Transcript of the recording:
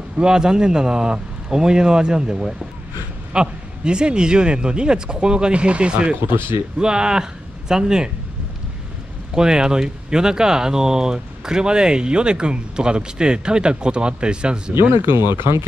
うわー、残念だな。思い出の味なんだよ、これ。あ、2020年の2月9日に閉店してる。あ、今年。うわー、残念。これね、夜中、車でヨネ君とかと来て食べたこともあったりしたんですよね。ヨネ君は関係